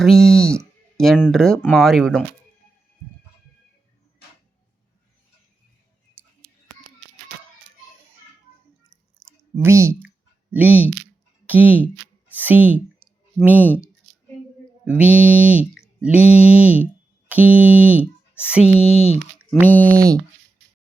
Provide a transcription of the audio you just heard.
ரீ என்று மாறிவிடும். We Li Ki C மி. வீ லீ கி சி மீ.